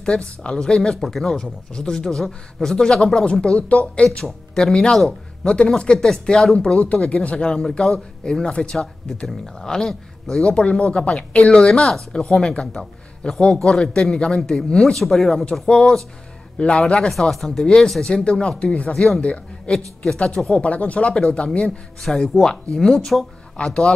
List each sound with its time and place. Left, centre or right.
0.0 s speech: centre
1.0 s a man's voice: centre; by 4.2 s left
4.2 s a man's voice: centre
6.7 s a man's voice: left
9.6 s a man's voice: centre
15.0 s a man's voice: centre
17.3 s speech: centre
17.6 s a man's voice: centre
20.5 s speech: left
22.0 s a man's voice: centre
23.5 s speech: centre